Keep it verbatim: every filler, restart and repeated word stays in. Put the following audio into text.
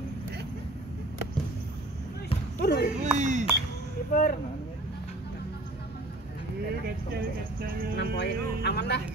Kiper. enam poin, aman dah.